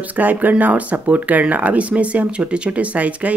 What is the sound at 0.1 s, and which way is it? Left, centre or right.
Speech, right.